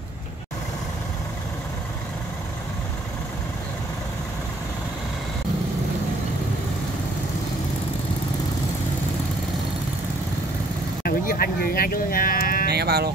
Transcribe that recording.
Nguyễn Chí Thanh gì ngay chỗ ngay ngã ba luôn.